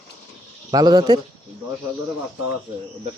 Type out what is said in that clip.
ভালো জাতের? 10,000-এর বাচ্চা আছে।